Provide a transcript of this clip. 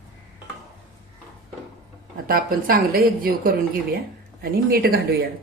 आता आपण चांगलं एकजीव करून घेऊया आणि मीठ घालूया.